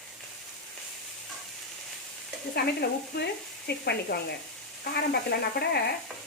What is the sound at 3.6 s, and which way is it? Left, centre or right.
Speech, left.